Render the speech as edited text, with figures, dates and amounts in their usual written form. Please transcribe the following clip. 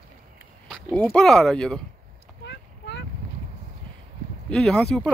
ऊपर आ रहा है ये तो, ये यहाँ से ऊपर।